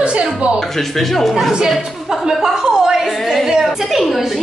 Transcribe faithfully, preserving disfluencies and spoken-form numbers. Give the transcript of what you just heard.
Um cheiro bom. É cheiro de feijão, mas... É um cheiro, tipo, pra comer com arroz, é. Entendeu? Você tem nojinho?